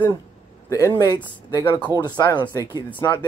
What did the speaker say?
The inmates, they got a code of silence. It's not